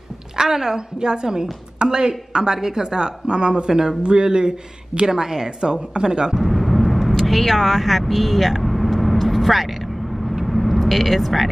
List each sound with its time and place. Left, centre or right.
0.4 s a woman's voice: centre
6.3 s speech: centre
8.6 s vehicle: centre